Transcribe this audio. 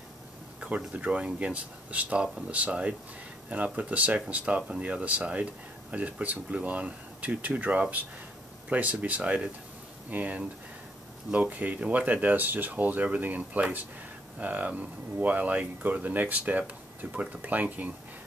According to the drawing, against the stop on the side, and I'll put the second stop on the other side. I just put some glue on, two drops, place it beside it, and locate. And what that does is just holds everything in place while I go to the next step to put the planking.